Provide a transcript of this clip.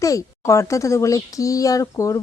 কর্তা দাদু বলে, কি আর করব।